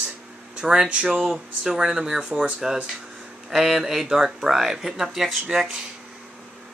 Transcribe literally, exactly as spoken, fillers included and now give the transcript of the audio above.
Torrential, still running the Mirror Force, cuz, and a Dark Bribe. Hitting up the extra deck.